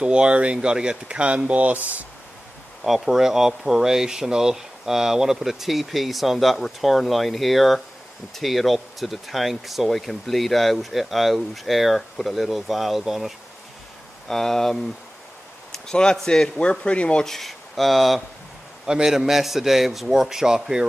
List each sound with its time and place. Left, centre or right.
0.0 s speech: right
2.8 s speech: centre
14.2 s speech: centre
15.9 s a man's voice: left
16.8 s speech: left
17.2 s speech: centre
18.9 s speech: centre